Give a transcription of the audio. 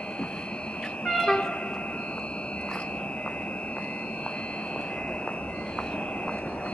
(no speech)